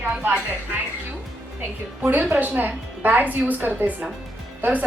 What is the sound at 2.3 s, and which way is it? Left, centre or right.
A woman's voice, right.